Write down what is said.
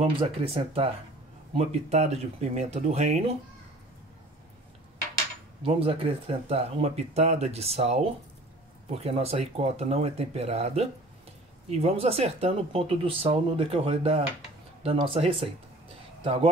Vamos acrescentar uma pitada de pimenta do reino. Vamos acrescentar uma pitada de sal, porque a nossa ricota não é temperada. E vamos acertando o ponto do sal no decorrer da nossa receita. Então agora